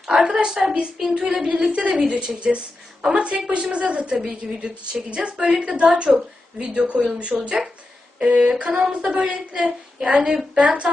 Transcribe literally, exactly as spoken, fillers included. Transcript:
Arkadaşlar, biz Pintu ile birlikte de video çekeceğiz. Ama tek başımıza da tabii ki video çekeceğiz. Böylelikle daha çok video koyulmuş olacak. Ee, kanalımızda böylelikle yani ben tam